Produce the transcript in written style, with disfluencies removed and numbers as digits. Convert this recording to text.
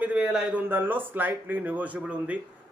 9,500లో slightly negotiable ఉంది.